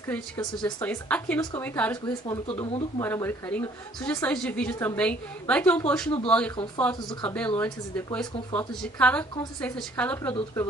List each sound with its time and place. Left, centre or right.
0.1 s a woman's voice: centre
0.7 s a woman's voice: centre
2.0 s a woman's voice: centre